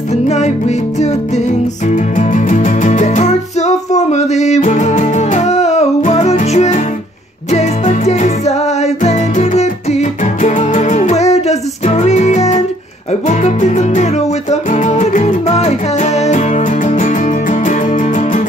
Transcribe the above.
The night we do things that aren't so formally. Whoa, what a trip. Days by days I landed hip deep. Whoa, where does the story end? I woke up in the middle with a heart in my hand.